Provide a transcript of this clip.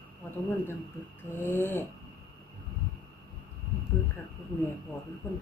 พ่อทองเงินจั่งปึกแท้ ปึกคักปึกแน่ พ่อเป็นคน